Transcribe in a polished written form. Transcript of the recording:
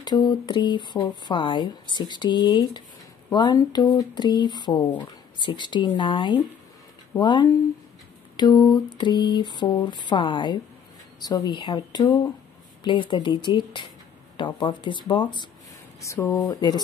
2, 3, 4, 5, 68. 1, 2, 3, 4, 69. 1, 2, 3, 4, 5. So we have to place the digit top of this box. So there is